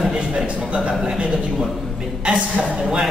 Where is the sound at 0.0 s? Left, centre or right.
Centre.